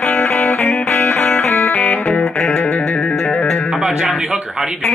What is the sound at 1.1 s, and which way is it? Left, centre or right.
Music, left.